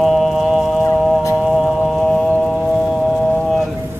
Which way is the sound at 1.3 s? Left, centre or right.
Centre.